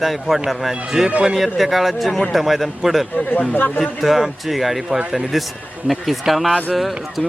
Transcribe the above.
आम्ही फोडणार नाही. जे पण येत्या काळात जे मोठं मैदान पडल तिथं आमची गाडी पळताना दिसत. नक्कीच, कारण आज तुम्ही.